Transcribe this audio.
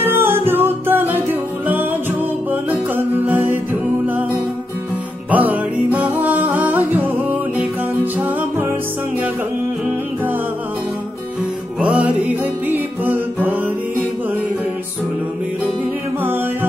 देउतालाई देउला जोबन कसलाई देउला, बाढीमा आयो नि कान्छा मर्सङ्गा गङ्गा, वारी है पिपल परिवर सुन मेरो निर्माया।